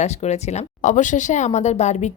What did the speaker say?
করেছিলাম। অবশেষে আমাদের বারবিকিউ।